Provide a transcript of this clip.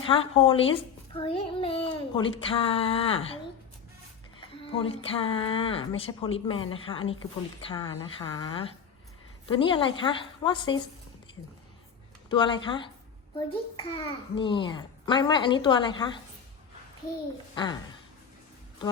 คะ Police Policeman. Police car Police car ไม่ใช่ policeman นะคะ อันนี้คือ police car นะคะ ตัวนี้อะไรคะ What is ตัวอะไรคะ Police car. เนี่ยไม่ไม่อันนี้ตัวอะไรคะ P. อ่า